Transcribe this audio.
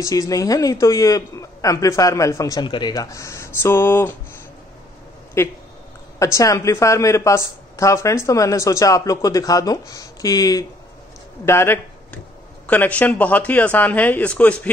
चीज़ नहीं है, नहीं तो ये एम्पलीफायर मेलफंक्शन करेगा। सो एक अच्छा एम्पलीफायर मेरे पास था फ्रेंड्स, तो मैंने सोचा आप लोग को दिखा दूं कि डायरेक्ट कनेक्शन बहुत ही आसान है। इसको